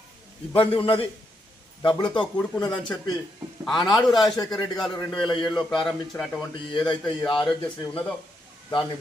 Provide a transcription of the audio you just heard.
ఇబ్బంది ఉన్నది, డబ్బులతో కూడుకున్నదని చెప్పి ఆనాడు రాజశేఖర రెడ్డి గారు 2007లో ప్రారంభించినటువంటి ఏదైతే ఈ ఆరోగ్యశ్రీ ఉన్నదో దాన్ని.